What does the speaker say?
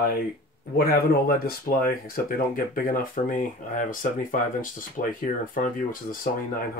I would have an OLED display, except they don't get big enough for me. I have a 75-inch display here in front of you, which is a Sony 900.